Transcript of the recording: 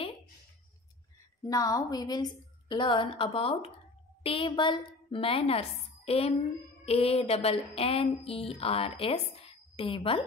Now we will learn about table manners. MANNERS, table.